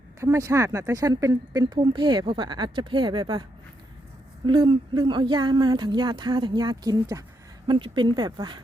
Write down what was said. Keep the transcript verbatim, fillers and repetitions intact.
ธรรมชาตินะแต่ฉันเป็นเป็นภูมิแพ้เพราะว่าอาจจะแพ้แบบว่า ลืมลืมเอายามาทั้งยาทาทั้งยากินจ้ะมันจะเป็นแบบว่า